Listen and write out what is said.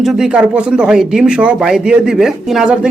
যদি কারো পছন্দ হয় ডিম সহ বাই দিয়ে দিবে 3000 থেকে।